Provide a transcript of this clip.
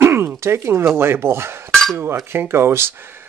Taking the label to Kinko's.